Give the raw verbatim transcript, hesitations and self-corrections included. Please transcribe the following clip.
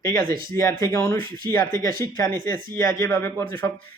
ঠিক আছে, সিয়ার থেকে অনু সিয়ার থেকে শিক্ষা নিছে, সিয়া যেভাবে করছে সব।